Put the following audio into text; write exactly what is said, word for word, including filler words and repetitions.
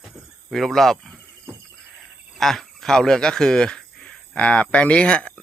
วิวรอบๆอ่ะเข้าเรื่องก็คือ อ่า แปลงนี้ฮะ